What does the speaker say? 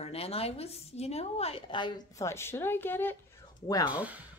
And I was, you know, I thought, should I get it? Well,